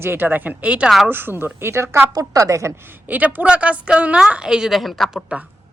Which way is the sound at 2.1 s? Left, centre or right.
Right.